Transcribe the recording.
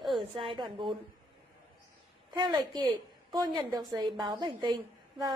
Ở giai đoạn 4. Theo lời kể, cô nhận được giấy báo bệnh tình vào.